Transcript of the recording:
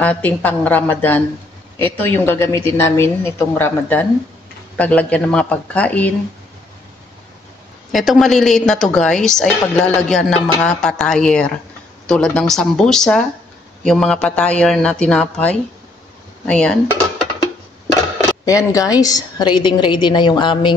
Ating pang-Ramadan. Ito yung gagamitin namin nitong Ramadan. Paglagyan ng mga pagkain. Itong maliliit na to guys ay paglalagyan ng mga patayer. Tulad ng sambusa, yung mga patayer na tinapay. Ayan. Ayan guys, ready ready na yung aming